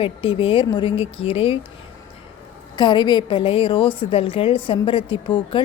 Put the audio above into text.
வெட்டிவேர், முருங்கைக்கீரை, கறிவேப்பிலை, ரோஸ் இதழ்கள், செம்பருத்தி பூக்கள்.